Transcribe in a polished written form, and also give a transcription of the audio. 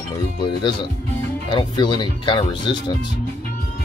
Move, but it doesn't, I don't feel any kind of resistance.